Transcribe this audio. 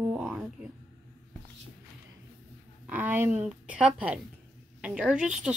Who are you? I'm Cuphead, and you're just a